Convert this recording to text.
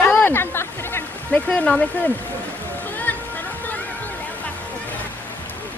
ขึ้น ไม่ขึ้นเนาะไม่ขึ้น ขึ้นแต่ต้องขึ้นขึ้นแล้วปะ